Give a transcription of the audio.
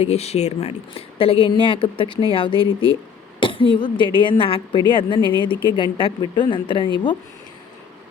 Share ಮಾಡಿ. ತಲೆಗೆ ಎಣ್ಣೆ ಹಾಕಿದ ತಕ್ಷಣ ಯಾವುದೇ ರೀತಿ ನೀವು ಜಡೆಯನ್ನು ಹಾಕಬೇಡಿ. ಅದನ್ನ ನೆನೆಯೋದಕ್ಕೆ ಗಂಟಾಕ್ಬಿಟ್ಟು ನಂತರ ನೀವು.